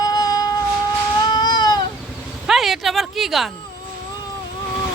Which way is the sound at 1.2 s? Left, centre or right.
Left.